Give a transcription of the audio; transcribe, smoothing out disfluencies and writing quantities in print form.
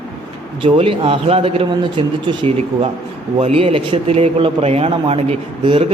ജോലി ആഹ്ലാദകരമെന്ന് ചിന്തിച്ചു ശീലിക്കുക. വലിയ ലക്ഷ്യത്തിലേക്കുള്ള പ്രയാണമാണെങ്കിൽ.